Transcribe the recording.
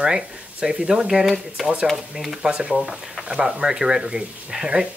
Alright, so if you don't get it, it's also maybe possible about Mercury retrograde. Alright.